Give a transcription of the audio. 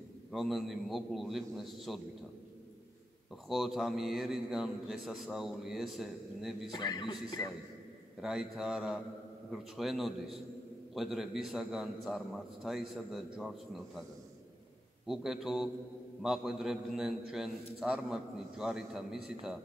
რომელნი მოკლულ იყვნენ ცოდვითა. ვხოთ ამიერითგან დღესასწაული ესე ვნებისა მისისაი, რაითა არა გრცხვენოდის მყვედრებისაგან წარმართთაისა და ჯვარცმელთაგან. უკე თუ მაყვედრებდნენ ჩვენ წარმართნი ჯვარითა მისითა.